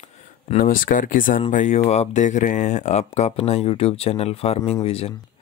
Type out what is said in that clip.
नमस्कार किसान भाइयों, आप देख रहे हैं आपका अपना YouTube channel farming vision.